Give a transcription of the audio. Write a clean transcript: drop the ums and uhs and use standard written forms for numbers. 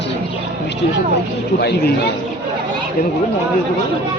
মিষ্টি রসের পাইকারি চটকি নেই কেন করে না করে।